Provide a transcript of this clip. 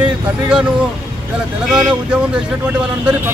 తండ్రిగా నువ్వు ఇలా తెలంగాణ ఉద్యమం చేసినటువంటి వాళ్ళందరినీ.